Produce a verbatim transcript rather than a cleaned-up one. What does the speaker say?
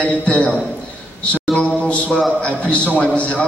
Égalitaire, selon qu'on soit un puissant ou un misérable.